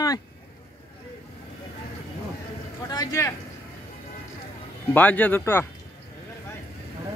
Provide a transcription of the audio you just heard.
বাজছে 2টো।